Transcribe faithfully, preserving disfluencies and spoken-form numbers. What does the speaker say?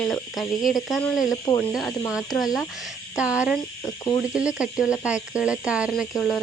കഴുകിയെടുക്കാനുള്ള എളുപ്പമുണ്ട്. അത് മാത്രമല്ല, താരൻ കൂടുതൽ കട്ടിയുള്ള പാക്കുകൾ താരനൊക്കെ ഉള്ളവർ.